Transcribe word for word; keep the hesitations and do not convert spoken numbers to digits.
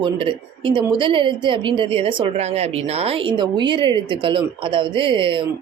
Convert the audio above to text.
ஒன்று. இந்த முதல் எழுத்து அப்படின்றது எதை சொல்கிறாங்க அப்படின்னா, இந்த உயிரெழுத்துக்களும், அதாவது.